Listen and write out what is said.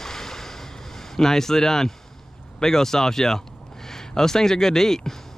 Nicely done. Big old soft shell. Those things are good to eat.